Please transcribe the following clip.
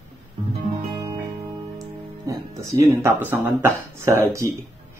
Yan. Tapos yun yung tapos ng kanta sa G.